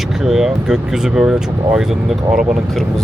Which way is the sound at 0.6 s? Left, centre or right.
Centre.